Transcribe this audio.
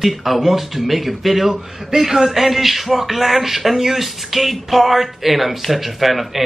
I wanted to make a video because Andy Schrock launched a new skate park, and I'm such a fan of